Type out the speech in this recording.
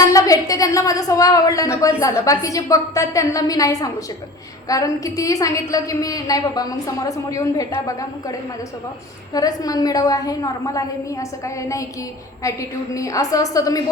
त्यांना भेटते त्यांना माझा स्वभाव आवडला ना, बस झालं. बाकीचे बघतात त्यांना मी नाही सांगू शकत, कारण कितीही सांगितलं की मी नाही बाबा, मग समोरासमोर येऊन भेटा, बघा, मग कळेल माझा स्वभाव. खरंच मनमिळाऊ आहे, नॉर्मल आहे मी. असं काही नाही की ॲटिट्यूडनी असं असतं तर मी.